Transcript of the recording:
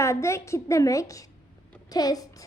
Herhalde kitlemek, test.